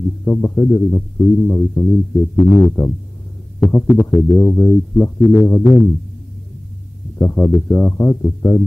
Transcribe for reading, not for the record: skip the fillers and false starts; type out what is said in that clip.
לשכב בחדר עם הפצועים הראשונים שפינו אותם. שכבתי בחדר והצלחתי להירדם ככה בשעה 1 או 2.